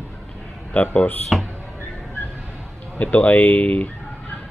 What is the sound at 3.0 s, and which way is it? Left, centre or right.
Speech, left.